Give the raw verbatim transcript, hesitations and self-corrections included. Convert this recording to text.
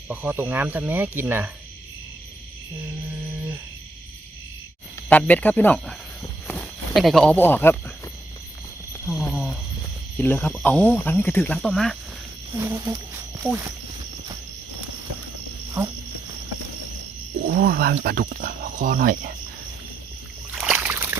ปลาคอตัวงามซะแม่กินนะ เออ ตัดเบ็ดครับพี่น้อง ตั้งแต่ก็ออกบ่ออกครับ อ๋อกินเลยครับ เอาหลังนี้กระถึกหลังต่อมาโอ้ โอ้ย เอา โอ้ยว่ามันปลาดุกปลาคอหน่อย